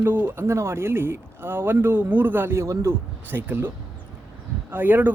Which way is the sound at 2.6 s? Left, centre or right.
Right.